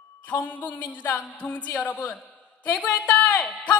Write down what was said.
경북민주당 동지 여러분, 대구의 딸.